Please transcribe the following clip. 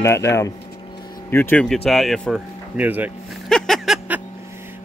That down. YouTube gets at you for music.